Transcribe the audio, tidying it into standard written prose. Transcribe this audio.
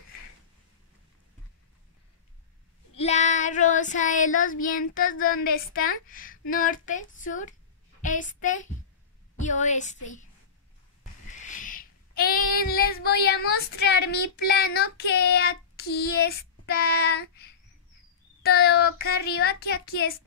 La rosa de los vientos, donde está norte, sur, este y oeste. Les voy a mostrar mi plano, que aquí está todo boca arriba, que aquí está.